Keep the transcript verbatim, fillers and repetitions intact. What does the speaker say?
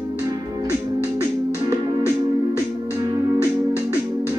(no speech)